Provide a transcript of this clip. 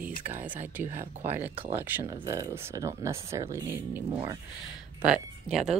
These guys, I do have quite a collection of those, so I don't necessarily need any more. But yeah, those.